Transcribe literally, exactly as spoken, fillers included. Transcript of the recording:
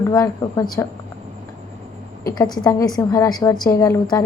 Work కొంచెం ఖచ్చితంగా ఈ సింహరాశి వారు చేయగలుగుతారు.